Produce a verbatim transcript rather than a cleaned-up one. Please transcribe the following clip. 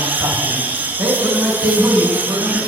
Hei, buna mai te hui, buna.